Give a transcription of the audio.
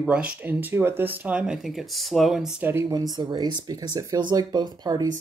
Rushed into at this time. I think it's slow and steady wins the race because it feels like both parties